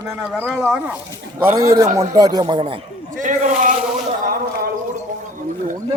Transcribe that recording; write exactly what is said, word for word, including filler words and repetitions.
விரல் ஆகும். வரங்கிற மொண்டாட்டிய மகனே. சீக்கிரம். நானும் நாலு வீடு போகணும். இது ஒண்ணே.